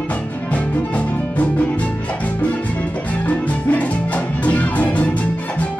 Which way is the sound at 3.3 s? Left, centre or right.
Left.